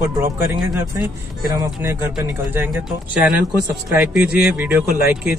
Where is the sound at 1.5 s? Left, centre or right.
Centre.